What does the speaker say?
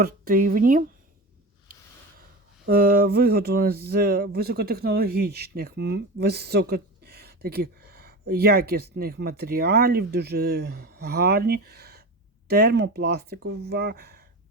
Спортивні, виготовлені з високотехнологічних, таких якісних матеріалів, дуже гарні, термопластикова.